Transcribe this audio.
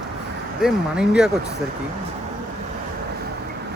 అదే మన ఇండియాకి వచ్చేసరికి.